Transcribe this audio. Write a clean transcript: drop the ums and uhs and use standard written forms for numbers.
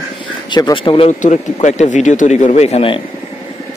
সে প্রশ্নগুলোর উত্তরে কয়েকটা ভিডিও তৈরি করবো এখানে।